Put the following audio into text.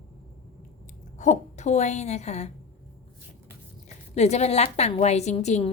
6ถ้วยนะคะ หรือจะเป็นรักต่างวัยจริงๆ